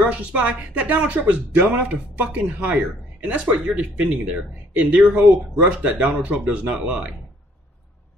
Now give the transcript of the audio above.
Russian spy that Donald Trump was dumb enough to fucking hire. And that's what you're defending there in their whole rush that Donald Trump does not lie.